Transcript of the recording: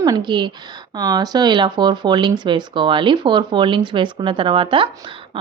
మనకి. సో ఇలా 4 ఫోల్డింగ్స్ వేసుకోవాలి. 4 ఫోల్డింగ్స్ వేసుకున్న తర్వాత.